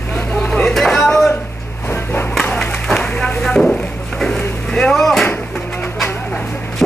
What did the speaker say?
Ito ahon. Iho.